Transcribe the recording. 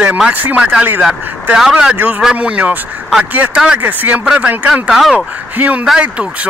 De máxima calidad. Te habla Yusber Muñoz. Aquí está la que siempre te ha encantado, Hyundai Tucson.